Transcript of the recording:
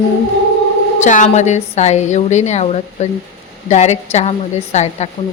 चहामध्ये साय एवढी नाही आवडत, पण डायरेक्ट चहामध्ये साय टाकून.